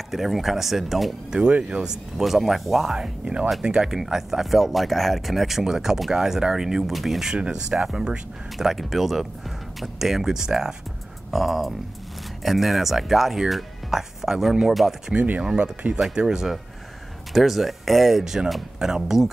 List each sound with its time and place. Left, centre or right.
0.1 s speech: centre
1.3 s speech: centre
2.1 s speech: centre
7.3 s speech: centre
8.5 s speech: centre
11.3 s speech: centre
15.4 s speech: right
16.3 s speech: centre